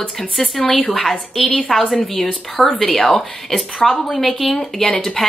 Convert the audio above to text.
Consistently, who has 80,000 views per video, is probably making, again, it depends.